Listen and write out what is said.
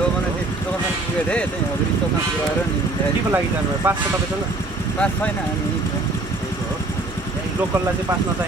चोखा पुगेको थिएँ, त्यहीँ हजुर चोखा पुऱ्याएर नि। के को लागि जानुभयो? पास छ तपाईँसँग? पास छैन, हामी यहीँ हो। लोकललाई चाहिँ पास नचाहिने।